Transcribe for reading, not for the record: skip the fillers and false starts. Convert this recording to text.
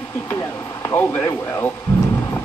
Oh, very well.